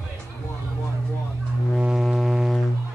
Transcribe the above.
1, 1, 1.